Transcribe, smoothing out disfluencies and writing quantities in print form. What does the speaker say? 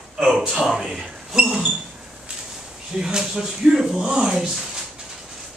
Oh, Tommy. She has such beautiful eyes.